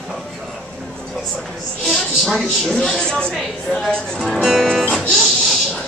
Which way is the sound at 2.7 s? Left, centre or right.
Centre.